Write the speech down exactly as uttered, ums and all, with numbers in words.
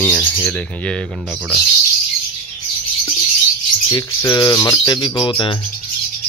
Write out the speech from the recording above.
है। ये देखें, ये एक अंडा पड़ा। चिक्स मरते भी बहुत हैं।